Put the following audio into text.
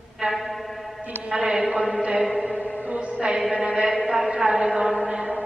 Signore è con te. Tu sei benedetta fra le donne.